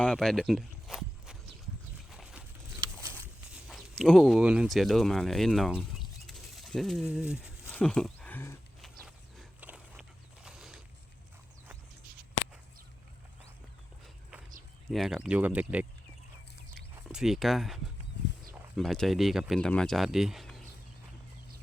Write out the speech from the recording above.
ไปเดินเดิน โอ้โหนั่นเสียโดมาเลยไอ้น้อง เอ้ย เนี่ยครับอยู่กับเด็กๆสี่ก้า บายใจดีครับเป็นธรรมชาติดี